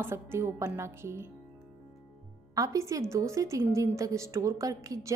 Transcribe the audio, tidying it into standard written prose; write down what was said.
सकते हो पन्ना की। आप इसे 2 से 3 दिन तक स्टोर करके जब